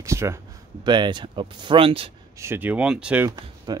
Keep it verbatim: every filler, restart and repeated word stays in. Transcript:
Extra bed up front should you want to, but